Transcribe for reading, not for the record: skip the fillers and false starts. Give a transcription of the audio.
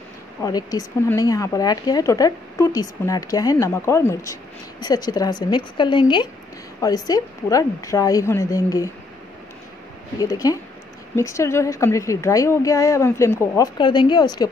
और 1 टीस्पून हमने यहाँ पर ऐड किया है, total 2 teaspoon add किया है नमक और मिर्च। इसे अच्छी तरह से मिक्स कर लेंगे और इसे पूरा ड्राई होने देंगे। ये देखें मिक्सचर जो है कम्प्लीटली ड्राई हो गया है। अब हम फ्लेम को ऑफ कर देंगे और इसके।